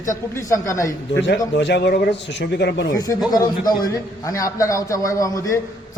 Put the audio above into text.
याच्यात कुठलीच शंका नाही. ध्वजाबरोबरच सुशोभीकरण पण होईल. सुशोभीकरण सुद्धा होईल आणि आपल्या गावच्या वैभवामध्ये.